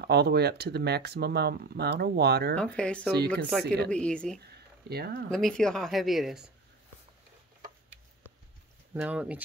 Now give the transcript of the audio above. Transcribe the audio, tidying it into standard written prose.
All the way up to the maximum amount of water. Okay, so it looks like it'll be easy. Yeah. Let me feel how heavy it is. Now let me